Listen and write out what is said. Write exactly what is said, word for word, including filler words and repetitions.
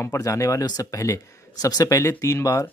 पर जाने वाले उससे पहले सबसे पहले तीन बार।